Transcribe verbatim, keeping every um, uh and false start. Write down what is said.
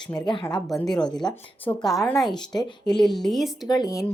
ಲಕ್ಷ್ಮಿಯರಿಗೆ ಹಣ ಬಂದಿರೋದಿಲ್ಲ. ಸೊ ಕಾರಣ ಇಷ್ಟೇ, ಇಲ್ಲಿ ಲೀಸ್ಟ್ಗಳು ಏನು.